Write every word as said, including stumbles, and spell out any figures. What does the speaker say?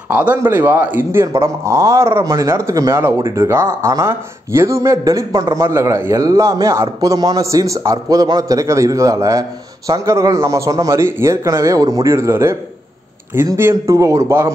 அதன் விளைவாக இந்தியன் படம் ஆறரை மணி நேரத்துக்கு மேலே ஓடிட்டு இருக்கான். ஆனால் எதுவுமே டெலிட் பண்ணுற மாதிரி இல்லை, எல்லாமே அற்புதமான சீன்ஸ், அற்புதமான திரைக்கதை இருக்கிறதால சங்கர்கள் நம்ம சொன்ன மாதிரி ஏற்கனவே ஒரு முடிவு எடுத்துட்டாரு. இந்தியன் டூவை ஒரு பாகம்.